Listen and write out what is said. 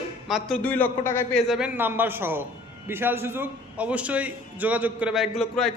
মাত্র 2 লক্ষ টাকায় পেয়ে যাবেন নাম্বার সহ। বিশাল সুযোগ, অবশ্যই যোগাযোগ করে বাইকগুলো ক্রয়।